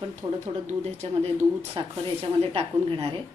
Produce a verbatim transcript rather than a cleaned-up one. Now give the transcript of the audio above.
पण थोडं थोडं दूध ह्याच्यामध्ये, दूध साखर ह्याच्यामध्ये टाकून घेणार आहे.